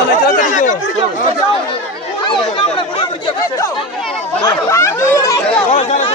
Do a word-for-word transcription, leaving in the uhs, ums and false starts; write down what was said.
चलो।